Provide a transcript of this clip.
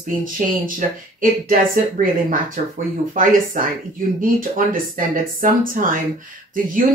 Being changed. It doesn't really matter for you, fire sign. You need to understand that sometime the